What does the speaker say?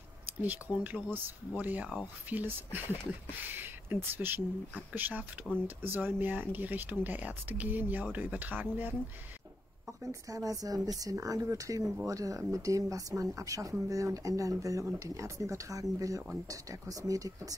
Nicht grundlos wurde ja auch vieles inzwischen abgeschafft und soll mehr in die Richtung der Ärzte gehen, ja, oder übertragen werden. Auch wenn es teilweise ein bisschen arg übertrieben wurde mit dem, was man abschaffen will und ändern will und den Ärzten übertragen will und der Kosmetik.